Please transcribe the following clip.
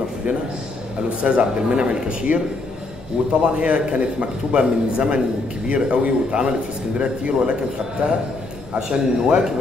كلنا، الأستاذ عبد المنعم الكاشير. وطبعا هي كانت مكتوبة من زمن كبير قوي واتعملت في اسكندرية كتير، ولكن خدتها عشان نواكب.